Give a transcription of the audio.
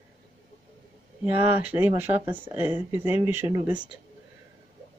Ja, stell dich mal scharf, dass wir sehen, wie schön du bist.